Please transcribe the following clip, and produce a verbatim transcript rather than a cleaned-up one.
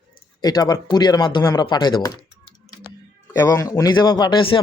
এটা আবার কুরিয়ার মাধ্যমে আমরা পাঠিয়ে দেবো এবং উনি যেভাবে পাঠিয়েছে।